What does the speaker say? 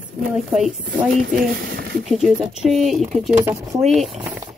Really quite slidey. You could use a tray, you could use a plate.